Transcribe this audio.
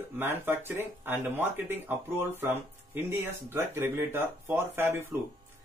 Manufacturing and marketing approval from India's drug regulator for FabiFlu.